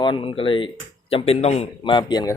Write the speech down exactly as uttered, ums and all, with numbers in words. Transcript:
ร้อนมันก็เลยจำเป็นต้องมาเปลี่ยนกระ